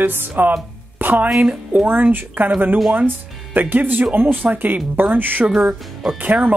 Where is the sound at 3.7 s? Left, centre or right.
Right.